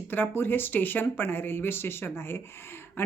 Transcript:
चित्रापूर हे स्टेशन पण आहे, रेल्वे स्टेशन आहे. आणि.